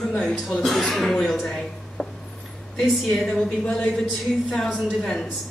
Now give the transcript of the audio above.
Promote Holocaust Memorial Day. This year there will be well over 2,000 events.